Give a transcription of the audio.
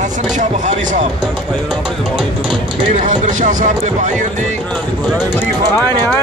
हसन शाह बुखारी साहब, पीर हैदर शाह साहब के भाई हैं जी।